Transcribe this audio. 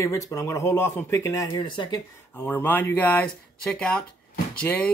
Favorites, but I'm going to hold off on picking that here in a second. I want to remind you guys, check out J.